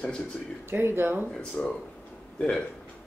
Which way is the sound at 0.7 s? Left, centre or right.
Right.